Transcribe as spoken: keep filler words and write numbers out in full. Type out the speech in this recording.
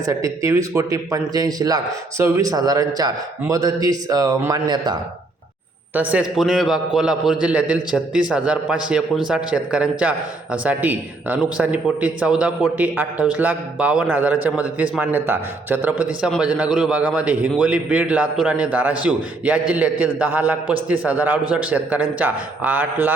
साठी तेवीस कोटी पंच्याऐंशी लाख सव्वीस हजारांच्या मदतीस अ, मान्यता. तसेच पुणे विभाग, कोल्हापूर जिल्ह्यातील छत्तीस हजार पाचशे एकोणसाठ शेतकऱ्यांच्या साठी अ, नुकसानीपोटी चौदा कोटी अठ्ठावीस लाख बावन्न हजाराच्या मदतीस मान्यता. छत्रपती संभाजीनगर विभागामध्ये हिंगोली, बीड, लातूर आणि धाराशिव या जिल्ह्यातील दहा लाख पस्तीस हजार अडुसष्ट शेतकऱ्यांच्या आठ लाख.